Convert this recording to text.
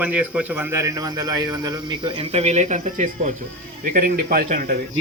చేసుకోవచ్చు. 100, 200, 500, మీకు ఎంత వీలైతే అంత చేసుకోవచ్చు. రికరింగ్ డిపాజిట్ అని ఉంటుంది.